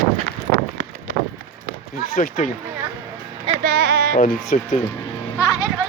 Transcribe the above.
Yüksek değil. Ebe. Hayır, yüksek değil. Hayır.